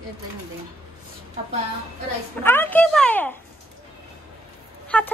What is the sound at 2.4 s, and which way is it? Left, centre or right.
Speech, centre.